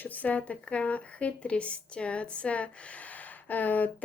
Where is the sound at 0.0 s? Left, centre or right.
Left.